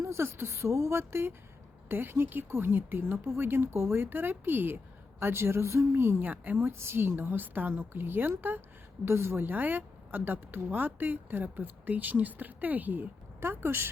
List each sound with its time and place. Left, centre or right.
0.0 s speech: right
6.2 s speech: right